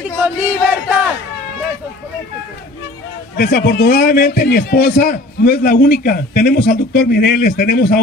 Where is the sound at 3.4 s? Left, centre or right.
Left.